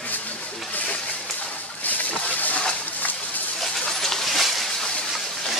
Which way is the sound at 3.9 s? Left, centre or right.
Centre.